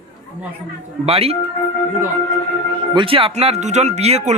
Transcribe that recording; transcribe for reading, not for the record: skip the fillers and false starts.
বাড়ি? বলছি আপনার দুজন বিয়ে করল।